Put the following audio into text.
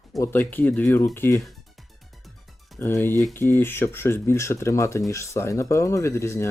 Отакі дві руки, які, щоб щось більше тримати, ніж Сай, напевно, відрізняють.